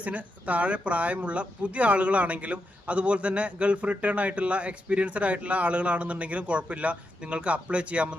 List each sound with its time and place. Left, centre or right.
0.0 s speech: right